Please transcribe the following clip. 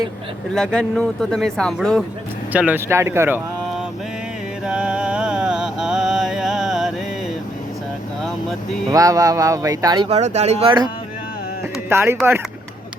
લગનનું, તો તમે સાંભળો. ચલો, સ્ટાર્ટ કરો. મેરા આયા રે વિશાખામતી. વાહ વાહ વાહ ભાઈ, તાળી પાડો, તાળી પાડો, તાળી પાડો.